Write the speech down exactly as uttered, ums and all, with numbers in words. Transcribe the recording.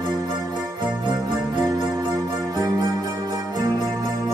(no speech)